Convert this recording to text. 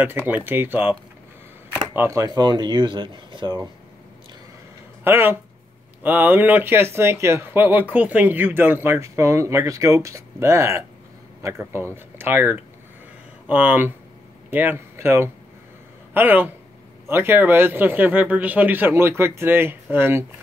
To take my case off my phone to use it. So I don't know. Let me know what you guys think. What cool things you've done with microphones, microscopes, microphones. Tired. Yeah. So I don't know. I care about it. It's no Pepper. Just want to do something really quick today, and.